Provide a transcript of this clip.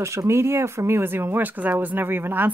Social media. For me, it was even worse because I was never even on.